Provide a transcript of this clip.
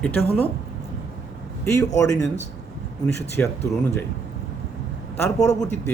এটা হলো এই অর্ডিন্যান্স 1976 অনুযায়ী। তার পরবর্তীতে।